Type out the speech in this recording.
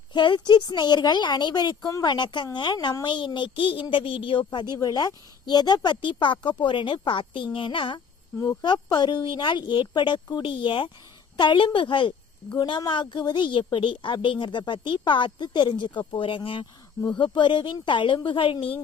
Health tips நேயர்கள் அனைவருக்கும் வணக்கங்க. நம்ம இன்னைக்கு இந்த வீடியோ பதிவில் எதை பற்றி பார்க்க போறேன்னு பார்த்தீங்கன்னா, முகப்பருவினால் ஏற்படக்கூடிய தழும்புகள் குணமாக்குவது எப்படி அப்படிங்கிறத பற்றி பார்த்து தெரிஞ்சுக்க போகிறேங்க. முகப்பருவின் தழும்புகள்.